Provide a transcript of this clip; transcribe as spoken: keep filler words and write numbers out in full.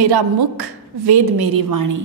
मेरा मुख वेद मेरी वाणी।